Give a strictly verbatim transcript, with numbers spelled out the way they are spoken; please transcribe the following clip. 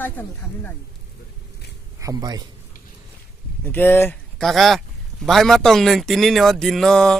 Kaitorni thani naio. Hambai. Hingke kaka bahai ma tong nwng tini no din no.